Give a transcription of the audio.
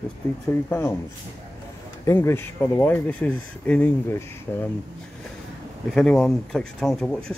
£52. English, by the way, this is in English. If anyone takes the time to watch this,